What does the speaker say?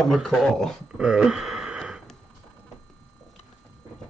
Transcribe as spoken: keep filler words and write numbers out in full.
McCall.